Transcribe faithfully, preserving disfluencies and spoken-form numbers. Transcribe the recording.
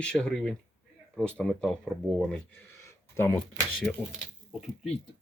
Тисяча гривень. Просто метал фарбований. Там от ще от, от тут, видите,